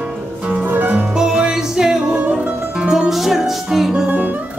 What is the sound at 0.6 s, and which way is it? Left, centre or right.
Music, right.